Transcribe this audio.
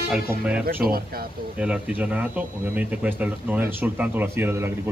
Al commercio e all'artigianato. Ovviamente questa non è soltanto la fiera dell'agricoltura.